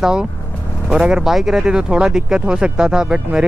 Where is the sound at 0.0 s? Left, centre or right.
Centre.